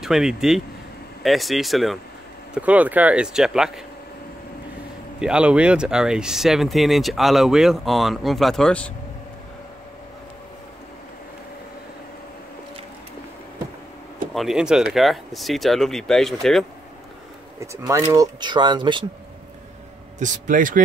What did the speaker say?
20D SE Saloon. The colour of the car is jet black. The alloy wheels are a 17-inch alloy wheel on run flat tires. On the inside of the car, the seats are lovely beige material. It's manual transmission. Display screen.